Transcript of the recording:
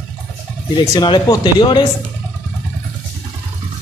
Direccionales posteriores.